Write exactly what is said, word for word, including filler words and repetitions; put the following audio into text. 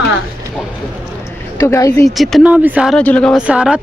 तो गाइस ये जितना भी सारा जो लगा हुआ सारा।